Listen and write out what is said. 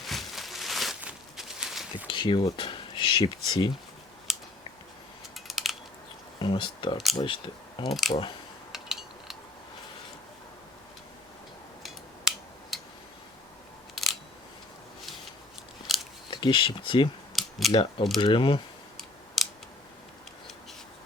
Такі от щипці. Ось так, бачите. Опа. Такі щипці для обжиму.